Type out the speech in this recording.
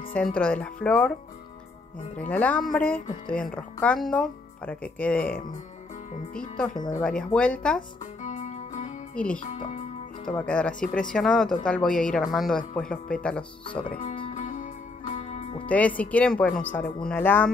Centro de la flor, entre el alambre, lo estoy enroscando para que quede juntitos, le doy varias vueltas y listo. Esto va a quedar así presionado, total voy a ir armando después los pétalos sobre esto. Ustedes si quieren pueden usar un alambre.